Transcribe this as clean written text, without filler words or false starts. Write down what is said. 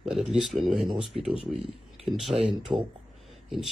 But at least when we're in hospitals, we can try and talk.